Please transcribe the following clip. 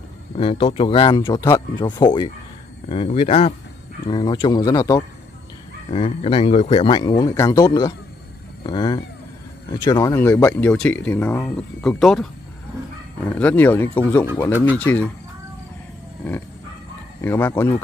Tốt cho gan, cho thận, cho phổi, huyết áp, nói chung là rất là tốt. Cái này người khỏe mạnh uống lại càng tốt nữa. Đấy. Chưa nói là người bệnh điều trị thì nó cực tốt. Rất nhiều những công dụng của nấm linh chi. Thì các bác có nhu